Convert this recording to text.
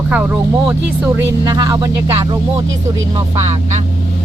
เข้าโรงโม่ที่สุรินทร์นะคะ เอาบรรยากาศโรงโม่ที่สุรินทร์มาฝากนะ